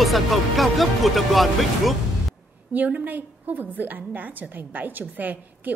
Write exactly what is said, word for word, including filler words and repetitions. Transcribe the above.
Sản phẩm cao cấp của tập đoàn Big Group. Nhiều năm nay, khu vực dự án đã trở thành bãi trông xe.